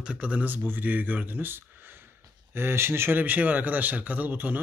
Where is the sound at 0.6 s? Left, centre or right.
Right.